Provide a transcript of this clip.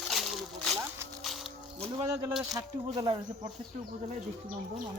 উপজেলা মৌলভীবাজার জেলার 7টি উপজেলা রয়েছে, প্রত্যেকটি উপজেলায় দৃষ্টিনন্দন।